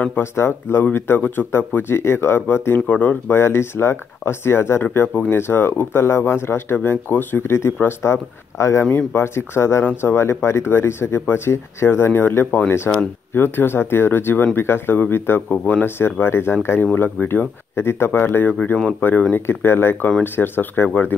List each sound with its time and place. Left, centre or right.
0.2 s speech: left
3.3 s speech: left